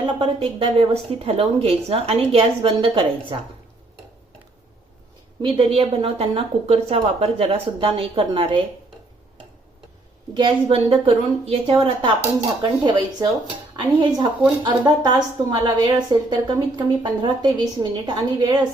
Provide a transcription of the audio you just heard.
याला परत एकदा व्यवस्थित हलवून घ्यायचं आणि गॅस बंद करायचा. मी दलिया बनवताना कुकरचा वापर जरासुद्धा नाही करणार आहे. गॅस बंद करून याच्यावर आता आपण झाकण ठेवायचं आणि हे झाकून अर्धा तास, तुम्हाला वेळ असेल तर कमीत कमी 15 ते 20 मिनिट आणि वेळ